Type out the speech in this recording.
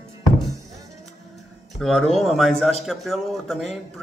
Pelo aroma, mas acho que é pelo também por